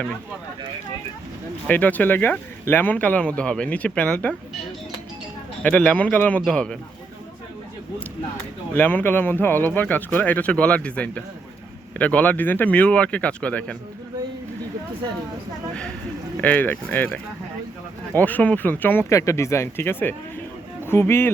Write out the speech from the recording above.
আমি। এটা হচ্ছে লেগা লেমন কালার মধ্যে হবে, নিচে প্যানেলটা এটা লেমন কালার মধ্যে হবে, লেমন কালার মধ্যে অল ওভার কাজ করা। এটা হচ্ছে গলার ডিজাইনটা, এটা গলার ডিজাইনটা মিরর ওয়ার্কে কাজ করা। দেখেন, এই দেখেন, এই দেখেন, অসম্ভব সুন্দর চমৎকার একটা ডিজাইন, ঠিক আছে, খুবই।